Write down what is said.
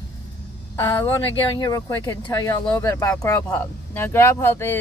I want to get on here real quick and tell you a little bit about Grubhub. Now, Grubhub